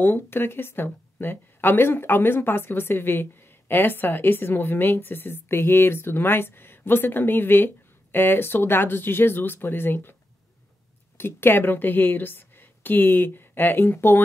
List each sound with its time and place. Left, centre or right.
0.0 s a woman's voice: left
11.1 s a woman's voice: left